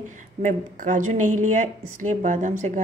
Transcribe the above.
मैं काजू नहीं लिया, इसलिए बादाम से।